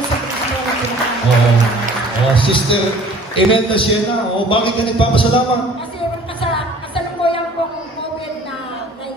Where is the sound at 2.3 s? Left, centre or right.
Centre.